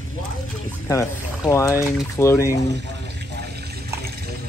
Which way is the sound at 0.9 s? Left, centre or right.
Centre.